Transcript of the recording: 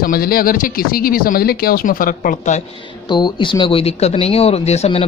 समझ ले, अगरचे किसी की भी समझ ले, क्या उसमें फ़र्क पड़ता है, तो इसमें कोई दिक्कत नहीं है। और जैसा मैंने